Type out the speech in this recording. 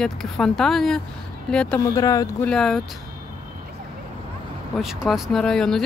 Детки в фонтане летом играют, гуляют. Очень классный район. Но